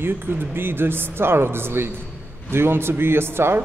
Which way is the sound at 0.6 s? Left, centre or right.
Right.